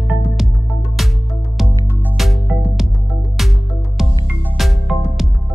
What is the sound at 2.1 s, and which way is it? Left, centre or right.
Music, centre.